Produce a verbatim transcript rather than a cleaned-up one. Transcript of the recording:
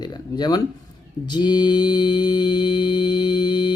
দেবেন। যেমন জি।